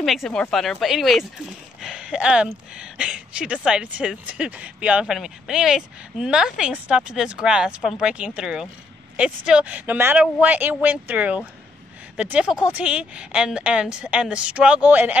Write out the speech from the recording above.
Makes it more funner. But anyways, she decided to be all in front of me. But anyways, nothing stopped this grass from breaking through. It's still, no matter what it went through, the difficulty and the struggle and